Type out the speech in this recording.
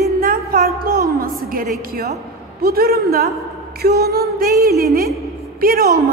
Birbirinden farklı olması gerekiyor. Bu durumda Q'nun değilinin 1 olması.